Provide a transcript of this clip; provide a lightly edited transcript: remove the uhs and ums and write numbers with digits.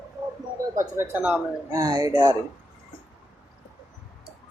আপনার বাচ্চা কাচ্চা নামে। হ্যাঁ, এটা আর।